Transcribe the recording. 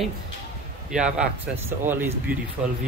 You have access to all these beautiful views.